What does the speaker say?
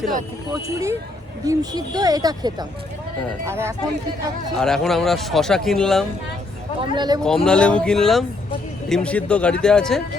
কচুরি, ডিম সিদ্ধ এটা খেতাম। হ্যাঁ। আর এখন কি খাচ্ছি? আর এখন আমরা শশা কিনলাম, কমলা লেবু, কমলা লেবু কিনলাম, ডিম সিদ্ধ গাড়িতে আছে।